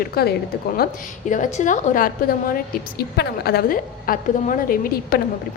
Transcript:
இருக்கோ அதை எடுத்துக்கோங்க. இதை வச்சு தான் ஒரு அற்புதமான டிப்ஸ் இப்போ நம்ம, அதாவது அற்புதமான ரெமிடி இப்போ நம்ம ப்ரிப்பேர்.